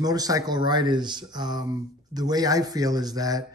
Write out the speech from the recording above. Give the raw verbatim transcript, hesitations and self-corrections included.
Motorcycle riders, um, the way I feel is that.